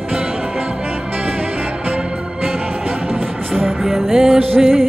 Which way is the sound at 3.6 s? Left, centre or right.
Centre.